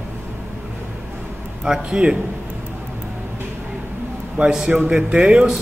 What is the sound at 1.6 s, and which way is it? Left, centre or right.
Speech, centre.